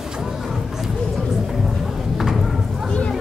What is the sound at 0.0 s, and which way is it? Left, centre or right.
Music, centre.